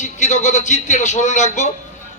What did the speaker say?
কৃতজ্ঞতা চিত্তে এটা স্মরণ রাখবো।